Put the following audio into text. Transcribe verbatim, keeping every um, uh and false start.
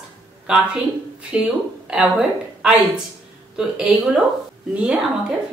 Coughing, flu, avoid ice. তো এইগুলো নিয়ে আমাকে।